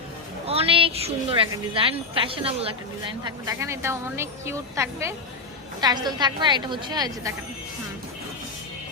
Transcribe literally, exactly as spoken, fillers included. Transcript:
অনেক সুন্দর একটা ডিজাইন, ফ্যাশনেবল একটা ডিজাইন থাকবে। দেখেন, এটা অনেক কিউট থাকবে, টার্সেল থাকবে। আর এটা হচ্ছে এই যে দেখেন, হুম।